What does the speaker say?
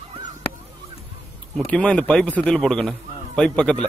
முக்கியமாக இந்த pipe சுற்றியில் போடுங்கண்ணே, pipe பக்கத்தில்.